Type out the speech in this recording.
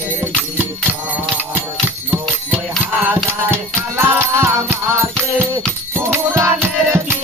ভিতর। 90,000 কালাম আছে কোরআনের।